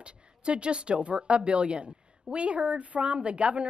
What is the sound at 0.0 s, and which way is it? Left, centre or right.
A woman's voice, right.